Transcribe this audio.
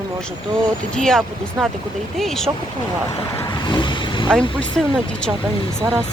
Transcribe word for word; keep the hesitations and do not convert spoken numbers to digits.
Можу, то тоді я буду знати, куди йти і що купувати. А імпульсивно, дівчата, ні. Зараз.